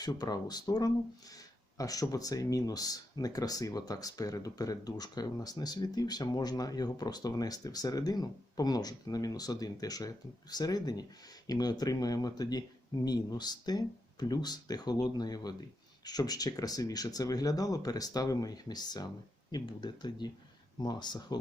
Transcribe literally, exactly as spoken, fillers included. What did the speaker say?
Всю праву сторону. А щоб оцей мінус некрасиво так спереду перед дужкою у нас не світився, можна його просто внести всередину, помножити на мінус один те, що є тут всередині, і ми отримаємо тоді мінус t плюс t холодної води. Щоб ще красивіше це виглядало, переставимо їх місцями. І буде тоді маса.